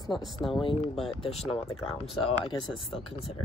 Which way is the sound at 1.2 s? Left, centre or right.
Left.